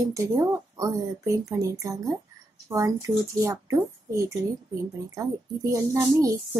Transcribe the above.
தெரியும் பெயிண்ட் பண்ணியிருக்காங்க. 1 2 3 up to 8 வரையும் பெயிண்ட் பண்ணியிருக்காங்க. இது எல்லாமே ஈக்குவல்.